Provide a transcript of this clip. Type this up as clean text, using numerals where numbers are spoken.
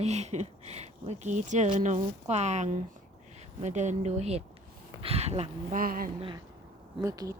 เมื่อกี้เจอน้องกวาง มาเดินดูเห็ด หลังบ้านนะ เมื่อกี้